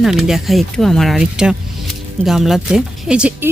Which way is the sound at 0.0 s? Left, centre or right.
Centre.